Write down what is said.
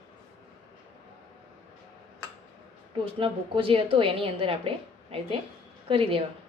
ટોસ્ટનો ભૂકો જે હતો એની અંદર આપણે આ રીતે કરી દેવાનો.